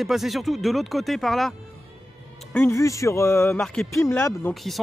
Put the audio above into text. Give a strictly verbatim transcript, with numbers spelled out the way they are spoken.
Passé surtout de l'autre côté par là, une vue sur euh, marqué Pimlab, donc ils sont